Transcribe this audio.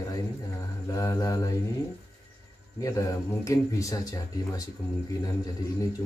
Ini, nah, ini ada mungkin bisa jadi masih kemungkinan. Jadi ini.